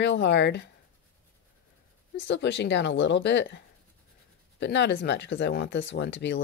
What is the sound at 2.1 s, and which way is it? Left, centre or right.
Speech, left.